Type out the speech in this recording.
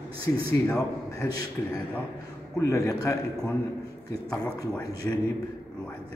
سلسلة بهذا الشكل هذا، كل لقاء يكون كيتطرق لواحد الجانب، لواحد.